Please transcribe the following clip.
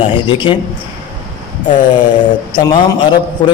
है। देखें, तमाम अरब।